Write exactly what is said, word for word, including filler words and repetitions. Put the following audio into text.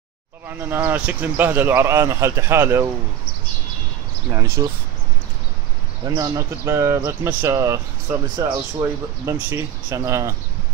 طبعا أنا شكلي مبهدل وعرقان وحالتي حاله و... يعني شوف، لأن أنا كنت بتمشى صار لي ساعة وشوي بمشي عشان.